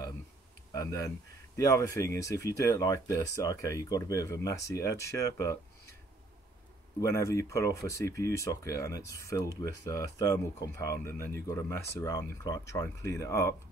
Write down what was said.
And then the other thing is, if you do it like this, okay, you've got a bit of a messy edge here, but whenever you pull off a CPU socket and it's filled with thermal compound, and then you've got to mess around and try and clean it up.